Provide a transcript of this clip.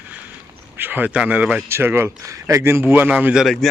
শয়তানের বাচ্চা গল, একদিন বুয়া নামিদার, একদিন।